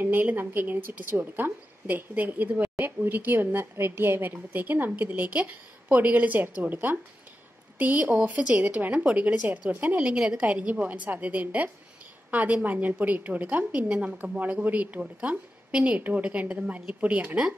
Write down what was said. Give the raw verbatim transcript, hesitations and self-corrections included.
എണ്ണയിൽ നമുക്കിങ്ങനെ ചുറ്റിച്ചു കൊടുക്കാം. ദേ ഇത് ഇതുപോലെ ഉരുകി ഒന്ന് റെഡിയായി വരുമ്പോഴത്തേക്ക് നമുക്കിതിലേക്ക് പൊടികൾ ചേർത്ത് കൊടുക്കാം. തീ ഓഫ് ചെയ്തിട്ട് വേണം പൊടികൾ ചേർത്ത് കൊടുക്കാൻ, അല്ലെങ്കിൽ അത് കരിഞ്ഞു പോകാൻ സാധ്യതയുണ്ട്. ആദ്യം മഞ്ഞൾപ്പൊടി ഇട്ട് കൊടുക്കാം, പിന്നെ നമുക്ക് മുളക് പൊടി ഇട്ട് കൊടുക്കാം. പിന്നെ ഇട്ട് കൊടുക്കേണ്ടത് മല്ലിപ്പൊടിയാണ്.